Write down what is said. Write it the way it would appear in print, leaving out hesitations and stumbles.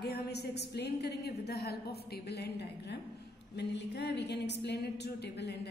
आगे हम इसे एक्सप्लेन करेंगे with the help of table and diagram. मैंने लिखा है we can explain it through table and